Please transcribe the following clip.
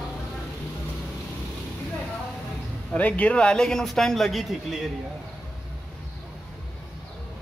अरे गिर रहा है लेकिन उस टाइम लगी थी क्लियर यार।